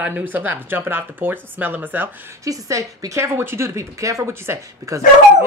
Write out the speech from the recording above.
I knew sometimes I was jumping off the porch and smelling myself. She used to say, be careful what you do to people. Careful what you say. Because.